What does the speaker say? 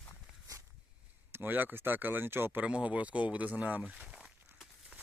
Ну, якось так, але нічого, перемога обов'язково буде за нами.